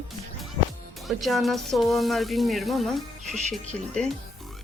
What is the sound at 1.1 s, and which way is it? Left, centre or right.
Speech, centre.